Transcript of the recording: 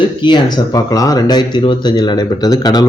Key answer பார்க்கலாம். 2025இல் நடைபெற்றது. கடலூர்.